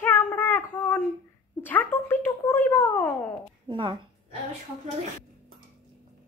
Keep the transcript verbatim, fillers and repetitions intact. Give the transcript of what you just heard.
আমরা এখন ঝাটু পিটু করিব। না। আমি স্বপ্ন দেখি।